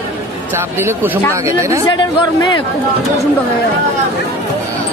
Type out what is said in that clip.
চাপ দিলে কুসুম লাগে, তাই না? দুই সাইডের গরমে কুসুমটা হয়ে যায়।